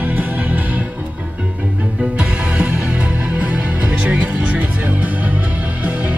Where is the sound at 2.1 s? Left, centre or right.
Right.